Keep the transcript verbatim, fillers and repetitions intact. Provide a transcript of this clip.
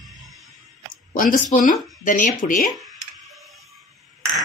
ಒಂದು ಸ್ಪೂನು ಧನಿಯಾ ಪುಡಿ.